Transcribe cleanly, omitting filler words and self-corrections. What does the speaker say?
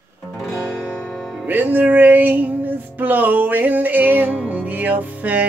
When the rain is blowing in your face.